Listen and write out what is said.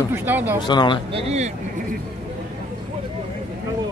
Não custa não. Custa não, né? Neguinho.